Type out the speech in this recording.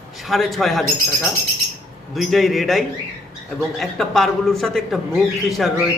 6500 টাকা। দুইটাই red eye এবং একটা পারবুলুর সাথে একটা মুভ ফিশার রয়েছে।